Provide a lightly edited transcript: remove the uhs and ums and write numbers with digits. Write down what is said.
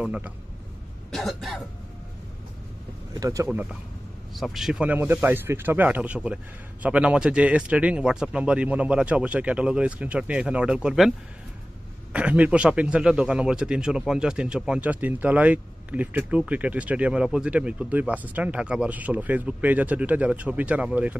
ওড়নাটা, এটা হচ্ছে ওড়নাটা সফট শিফনের মধ্যে, প্রাইস ফিক্সড হবে 1800 করে। শপের নাম হচ্ছে JS trading. WhatsApp number, imo number আছে, অবশ্যই ক্যাটালগের স্ক্রিনশট নিয়ে এখানে অর্ডার করবেন। মিরপুর শপিং সেন্টার, দোকান নম্বর হচ্ছে 349, 350, তিনতলায়, লিফটেড 2, ক্রিকেট স্টেডিয়ামের অপোজিটে, Mirpur 2 bus stand, Dhaka 1216। Facebook page আছে দুইটা, যারা ছবি চান আমাদের এখানে।